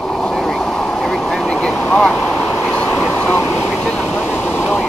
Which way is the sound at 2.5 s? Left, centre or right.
Centre.